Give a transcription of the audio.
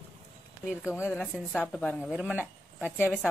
இருக்கவங்க இதெல்லாம் செஞ்சு சாப்பிட்டு பாருங்கள். வெறுமனே பச்சையாகவே.